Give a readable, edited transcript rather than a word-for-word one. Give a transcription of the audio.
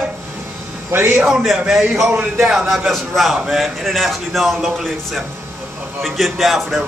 But he on there, man. He holding it down, not messing around, man. Internationally known, locally accepted. Been getting down for that.